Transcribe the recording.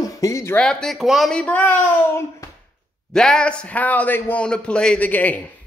He drafted Kwame Brown. That's how they want to play the game.